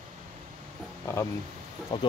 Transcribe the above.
I'll go.